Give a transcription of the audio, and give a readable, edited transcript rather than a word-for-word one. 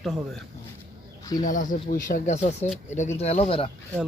হবে। চিনাল আছে, পুঁই শাক গাছ আছে, এটা কিন্তু অ্যালোভেরা।